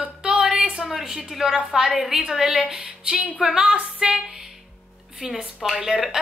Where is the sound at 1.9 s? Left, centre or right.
Right.